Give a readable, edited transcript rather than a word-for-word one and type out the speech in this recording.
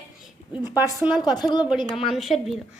Personal কথাগুলো বলি না, মানুষের ভিড়।